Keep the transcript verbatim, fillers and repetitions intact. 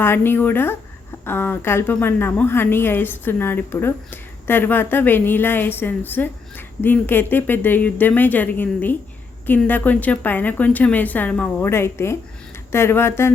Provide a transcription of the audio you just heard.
వాడిని కూడా కలపమన్నాము, హనీ వేస్తున్నాడు ఇప్పుడు. తర్వాత వెనీలా ఎసెన్స్. దీనికైతే పెద్ద యుద్ధమే జరిగింది. కింద కొంచెం పైన కొంచెం వేసాడు మా వాడైతే. తర్వాత.